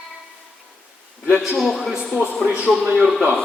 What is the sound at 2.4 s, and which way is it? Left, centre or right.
Speech, right.